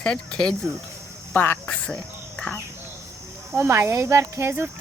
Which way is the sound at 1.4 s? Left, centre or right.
Left.